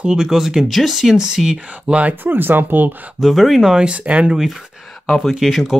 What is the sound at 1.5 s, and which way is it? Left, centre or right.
Speech, right.